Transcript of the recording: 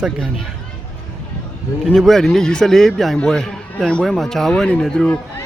စက္ကန့်နေဒီနေ့ပွဲကဒီနေ့ U14 ပြိုင်ပွဲမှာဂျာပွဲအနေနဲ့သူတို့။